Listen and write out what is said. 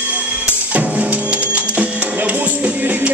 Na buska di.